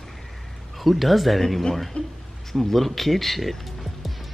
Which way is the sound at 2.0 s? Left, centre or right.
Left.